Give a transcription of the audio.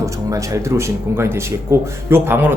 정말 잘 들어오시는 공간이 되시겠고, 이 방으로.